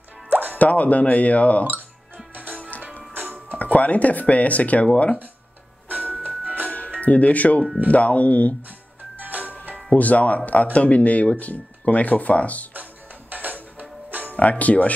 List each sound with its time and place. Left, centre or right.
0.3 s plop: right
0.6 s speech: left
2.3 s music: right
3.5 s speech: left
5.9 s music: right
7.0 s speech: left
8.6 s music: right
9.9 s speech: left
13.3 s music: right
14.3 s speech: left